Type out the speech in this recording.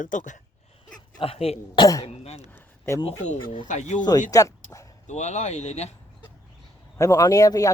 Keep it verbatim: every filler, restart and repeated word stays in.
ตุก อ่ะพี่ โอ้โหเต็มนั่น เต็ม โอ้โหใส่ยู สวยจัด ตัวร่อยเลยเนี่ย เฮ้ยผมเอาเนี่ยพี่เอา